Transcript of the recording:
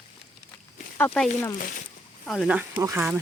เอาไปอยู่นำบ่ เอาเลยเนาะ เอาขามัน